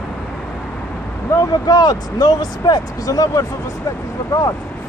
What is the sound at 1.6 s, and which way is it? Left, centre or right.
Speech, left.